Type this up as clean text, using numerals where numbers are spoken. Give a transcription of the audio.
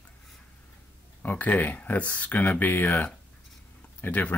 Okay, that's going to be a different.